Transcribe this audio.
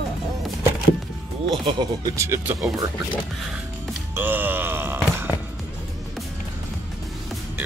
Whoa, it tipped over.